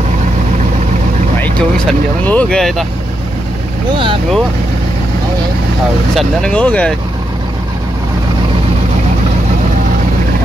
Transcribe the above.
Mày chui sình vô nó ngứa ghê ta. Ngứa hả? Ngứa. Ừ, sình đó nó ngứa ghê.